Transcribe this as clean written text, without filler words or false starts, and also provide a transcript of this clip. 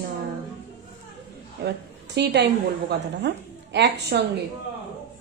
এবার 3 টাইম বলবো কথাটা, হ্যাঁ, একসঙ্গে।